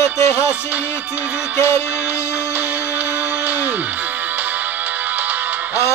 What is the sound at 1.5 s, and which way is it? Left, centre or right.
Music, left.